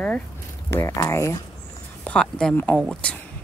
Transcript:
Where I pot them out.